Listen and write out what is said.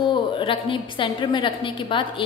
रखने, सेंटर में रखने के बाद।